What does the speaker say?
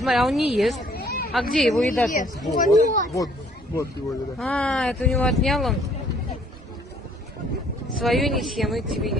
А он не ест. А где его еда-то? Вот его еда. А, это у него отнял он? Свое не съем и тебе не.